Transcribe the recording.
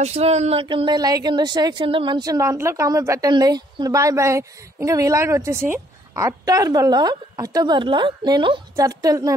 Subscribe like అండి, share చేయండి, మంచి దాంట్లో కామెంట్ పెట్టండి. Bye bye. ఇంకా వీలాగా వచ్చేసి అక్టోబర్లో నేను చర్చ్ వెళ్తున్నాను.